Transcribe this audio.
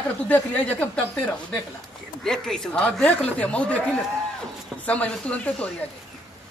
तू देख लिया जाके हम तकते रहो, देख ला। देख कैसे? हाँ, देख लेते, हम देख ही लेते, समझ में तुरंत तोरी आ जाए।